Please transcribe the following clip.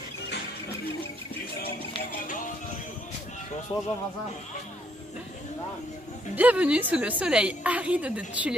Bienvenue sous le soleil aride de Tulea.